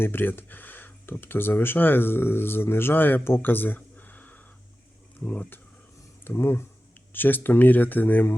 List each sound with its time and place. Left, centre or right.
0.0 s speech: left
3.2 s a sound: left
5.2 s speech: left
6.2 s speech: left